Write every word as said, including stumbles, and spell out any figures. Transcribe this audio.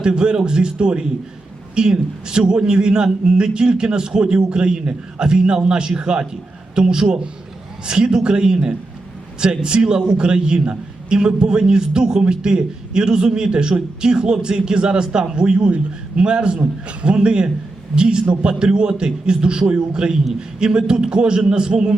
Вирок з історії. І сьогодні війна не тільки на сході України, а війна в нашій хаті. Тому що схід України — це ціла Україна. І ми повинні з духом йти і розуміти, що ті хлопці, які зараз там воюють, мерзнуть, вони дійсно патріоти із душою Україні. І ми тут кожен на своєму.